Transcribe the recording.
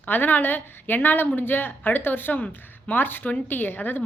அதனால் என்னால் முடிஞ்ச அடுத்த வருஷம் மார்ச் 20, அதாவது.